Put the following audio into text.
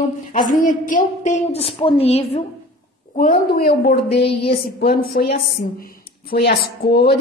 As linhas que eu tenho disponível, quando eu bordei esse pano foi assim. Foi as cores.